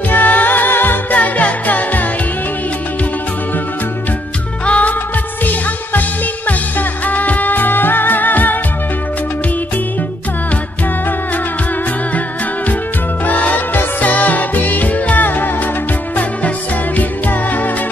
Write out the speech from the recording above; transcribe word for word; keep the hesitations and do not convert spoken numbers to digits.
Kada kalai. Ampat si ampat lima kaai kuriding patah. Patah sabila, patah sabila.